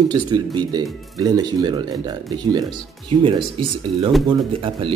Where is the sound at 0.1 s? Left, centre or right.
Centre.